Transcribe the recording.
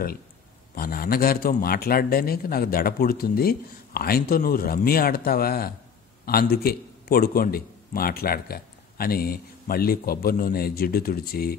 మా నాన్నగారితో మాట్లాడడానికి నాకు దడ పుడుతుంది, ఆయనతో నువ్వు రమ్మీ ఆడతావా? అందుకే పడుకోండి మాట్లాడక అని మళ్ళీ కొబ్బరి నూనె జిడ్డు తుడిచి.